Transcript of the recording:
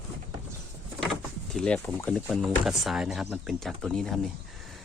ทีแรกผมก็นึกว่าหนูกัดสายนะครับ มันเป็นจากตัวนี้นะครับนี่